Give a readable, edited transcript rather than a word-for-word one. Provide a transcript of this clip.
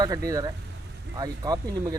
ಕಟ್ಟಿದ್ದಾರೆ. ಈ ಕಾಪಿ ನಿಮಗೆ.